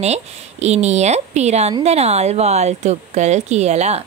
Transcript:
ඉනිය පිරන්ද නාල් වාල්තුක්කල් කියලා.